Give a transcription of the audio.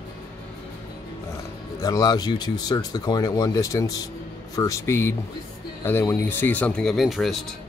That allows you to search the coin at one distance for speed, and then when you see something of interest,